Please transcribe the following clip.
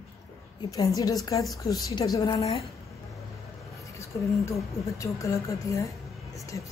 ये fancy dress का है, इसको उसी टाइप से बनाना है। इसको भी हमने दो बच्चों को कलर कर दिया है इस टाइप से।